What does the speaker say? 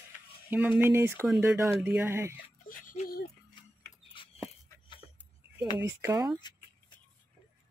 ये मम्मी ने इसको अंदर डाल दिया है। तो अब इसका।